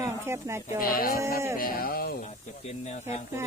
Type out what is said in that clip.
องแคปหน้าจอเด้อ อาจจะเป็นแนวทาง แคปหน้า